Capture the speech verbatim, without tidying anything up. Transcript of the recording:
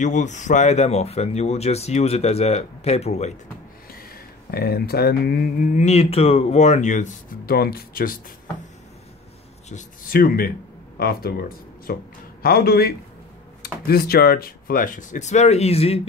You will fry them off and you will just use it as a paperweight. And I need to warn you, don't just just sue me afterwards. So how do we discharge flashes? It's very easy.